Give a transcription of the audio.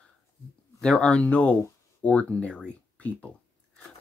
There are no ordinary people.